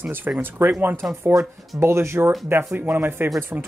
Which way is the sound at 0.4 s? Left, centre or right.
Right.